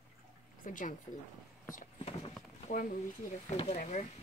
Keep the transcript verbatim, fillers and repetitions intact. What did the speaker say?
For junk food stuff. Or movie theater food, whatever.